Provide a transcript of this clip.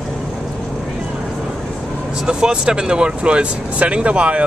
So the first step in the workflow is setting the vial.